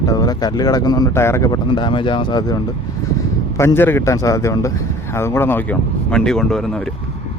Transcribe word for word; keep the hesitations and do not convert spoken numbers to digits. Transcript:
അതുപോലെ കല്ല് കിടക്കുന്നതുകൊണ്ട് ടയറൊക്കെ പെട്ടെന്ന് ഡാമേജ് ആവാൻ സാധ്യതയുണ്ട്, പഞ്ചർ കിട്ടാൻ സാധ്യതയുണ്ട്. അതും കൂടെ നോക്കിയോണം വണ്ടി കൊണ്ടുവരുന്നവർ.